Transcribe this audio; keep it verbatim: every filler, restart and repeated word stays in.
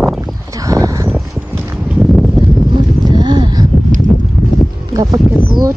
Aduh. Muter. Nggak pakai boot.